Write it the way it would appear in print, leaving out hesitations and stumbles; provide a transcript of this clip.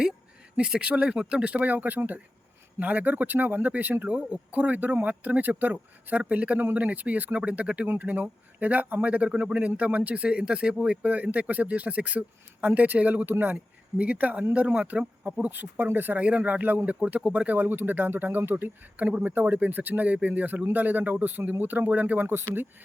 నీ sexual life మొత్తం disturb అయ్యే అవకాశం ఉంటుంది. నా దగ్గరకు వచ్చిన 100 పేషెంట్లో ఒక్కరు ఇద్దరు మాత్రమే చెప్తారు, సార్ పెళ్లి కన్నా ముందు నేను హెచ్పి చేసుకున్నప్పుడు ఎంత గట్టిగా ఉంటున్నానో, లేదా అమ్మాయి దగ్గరకు ఉన్నప్పుడు నేను ఎంత మంచి ఎంతసేపు ఎక్కువ ఎంత ఎక్కువసేపు చేసిన సెక్స్ అంతే చేయగలుగుతున్నా అని. మిగతా అందరూ మాత్రం అప్పుడు సూపర్ ఉండే sir, iron rod లాగా ఉండే, కొడితే కొబ్బరికాయ వలుగుతుండే దాంతో అంగంతో, కానీ ఇప్పుడు మెత్త పడిపోయింది సార్, చిన్నగా అయిపోయింది, అసలు ఉందా లేదంటే డౌట్ వస్తుంది, మూత్రం పోయడానికి వణుకొస్తుంది.